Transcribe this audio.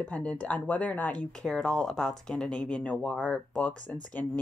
Dependent on whether or not you care at all about Scandinavian noir books and